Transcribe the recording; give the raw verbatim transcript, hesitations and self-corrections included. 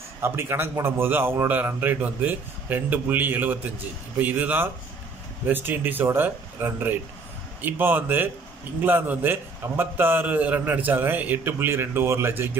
அப்படி கணக்கு பண்ணும்போது அவங்களோட ரன் ரேட் வந்து ரெண்டு புள்ளி எழுபத்தஞ்சு. இப்போ இதுதான் வெஸ்ட் இண்டீஸோட ரன் ரேட். இப்போ வந்து இங்கிலாந்து வந்து ஐம்பத்தாறு ரன் அடித்தாங்க எட்டு புள்ளி ரெண்டு ஓவரில் ஜெயிக்கும்.